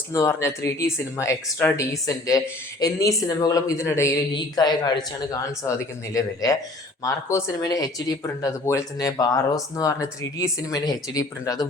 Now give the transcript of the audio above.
എന്ന് പറഞ്ഞ 3D cinema, extra decent എന്നീ സിനിമകളും ഇതിനിടയിൽ ലീക്കായ കാഴ്ചയാണ് കാണാൻ സാധിക്കുന്ന നിലവിൽ. മാർക്കോ സിനിമയുടെ HD print, അതുപോലെ തന്നെ ബാറോസ് എന്ന് പറഞ്ഞ 3D സിനിമയുടെ HD print, അത്.